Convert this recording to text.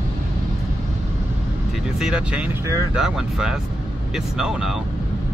Did you see that change there? That went fast. It's snow now.